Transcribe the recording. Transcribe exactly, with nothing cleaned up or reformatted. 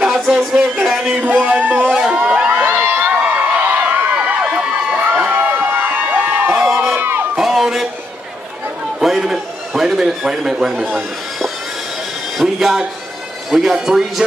Not so swift. I need one more. Hold it. Hold it. Wait a minute. Wait a minute. Wait a minute. Wait a minute. Wait a minute. We got, we got three.